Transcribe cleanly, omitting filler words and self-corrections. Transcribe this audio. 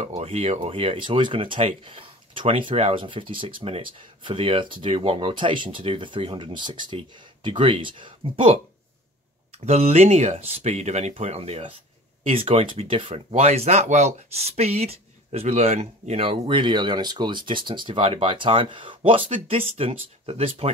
Or here or here. It's always going to take 23 hours and 56 minutes for the Earth to do one rotation, to do the 360 degrees. But the linear speed of any point on the Earth is going to be different. Why is that? Well, speed, as we learn, you know, really early on in school, is distance divided by time. What's the distance that this point